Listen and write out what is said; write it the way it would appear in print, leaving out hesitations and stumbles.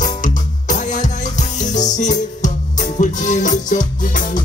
I and I feel safer if we change the subject and